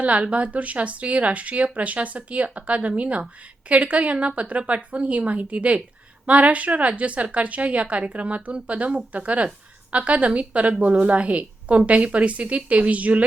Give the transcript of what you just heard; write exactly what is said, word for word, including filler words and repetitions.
लालबहादूर शास्त्री राष्ट्रीय प्रशासकीय अकादमीनं खेडकर यांना पत्र पाठवून ही माहिती देत महाराष्ट्र राज्य सरकारच्या या कार्यक्रमातून पदमुक्त करत अकादमीत परत बोलवलं आहे. कोणत्याही परिस्थितीत तेवीस जुलै.